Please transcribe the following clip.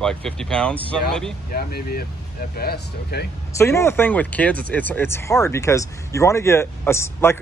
Like 50 pounds, something maybe? Yeah, maybe at best. Okay. So you know the thing with kids, it's hard because you want to get a, like.